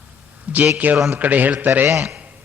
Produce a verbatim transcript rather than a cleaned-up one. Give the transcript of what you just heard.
J K ಅವರು ಒಂದು ಕಡೆ ಹೇಳ್ತಾರೆ.